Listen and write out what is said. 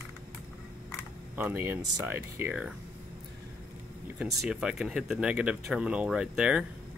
on the inside here. You can see if I can hit the negative terminal right there.